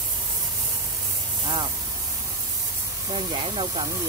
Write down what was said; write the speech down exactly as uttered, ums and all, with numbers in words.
À, đơn giản đâu cần gì.